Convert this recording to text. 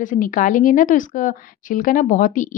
से निकालेंगे ना तो इसका छिलका ना बहुत ही।